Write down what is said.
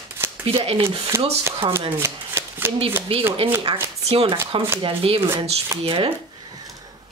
Wieder in den Fluss kommen, in die Bewegung, in die Aktion. Da kommt wieder Leben ins Spiel.